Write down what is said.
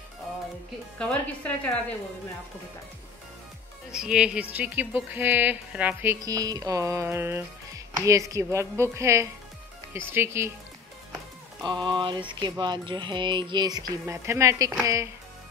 और कवर किस तरह चढ़ाते हैं वो भी मैं आपको बताती हूँ। ये हिस्ट्री की बुक है राफ़े की, और ये इसकी वर्क बुक है हिस्ट्री की, और इसके बाद जो है ये इसकी मैथमेटिक है।